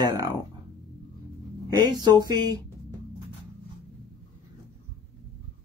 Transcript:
That out. Hey, Sophie.